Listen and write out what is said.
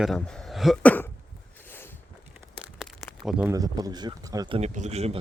Podobne do podgrzybka, ale to nie podgrzybek.